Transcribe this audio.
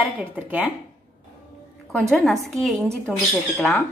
Carrot எடுத்திருக்கேன். கொஞ்சம் நசுக்கிய இஞ்சி துண்டு சேர்த்துக்கலாம்.